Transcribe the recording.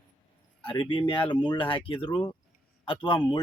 ಅರ್ಬಿ ಮ್ಯಾಲ ಮುಳ್ಳು ಹಾಕಿದ್ರು ಅಥವಾ ಮುಳ್ಳು.